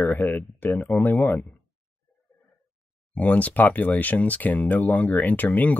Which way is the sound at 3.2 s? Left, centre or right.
Left.